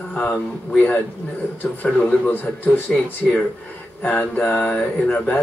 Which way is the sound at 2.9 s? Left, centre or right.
Left.